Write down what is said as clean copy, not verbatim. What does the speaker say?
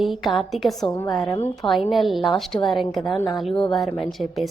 ఈ కార్తీక సోమవారం final last వారం కదా, నాలుగో వారం అని చెప్పేసి.